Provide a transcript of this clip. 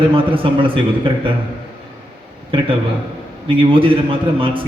ಮಾತ್ರ ಸಂಬಳ ಸಿಗೋದು, ಕರೆಕ್ಟಾ? ಕರೆಕ್ಟ್ ಅಲ್ವಾ? ನಿಮಗೆ ಓದಿದರೆ ಮಾತ್ರ ಮಾರ್ಕ್ಸ್.